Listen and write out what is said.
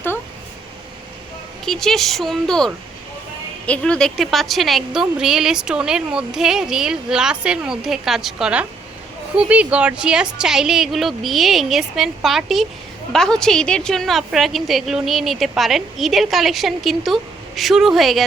তো কি যে সুন্দর এগুলো দেখতে পাচ্ছেন, একদম রিয়েল স্টোনের মধ্যে, রিয়েল গ্লাসের মধ্যে কাজ করা, খুবই গর্জিয়াস। চাইলে এগুলো বিয়ে, এঙ্গেজমেন্ট পার্টি বা হচ্ছে ঈদের জন্য আপনারা কিন্তু এগুলো নিয়ে নিতে পারেন। ঈদের কালেকশন কিন্তু শুরু হয়ে গেছে।